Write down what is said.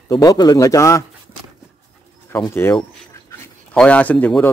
Tôi bóp cái lưng lại cho. Không chịu. Thôi xin dừng video.